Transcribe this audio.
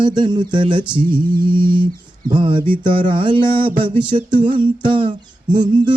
బాధను తలచి భావితరాల భవిష్యత్తు అంతా ముందు.